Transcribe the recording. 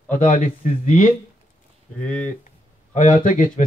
Adaletsizliğin hayata geçmesi.